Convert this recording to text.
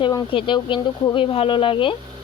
এবং খেতেও কিন্তু খুবই ভালো লাগে।